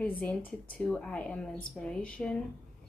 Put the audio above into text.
Presented to I Am Inspiration.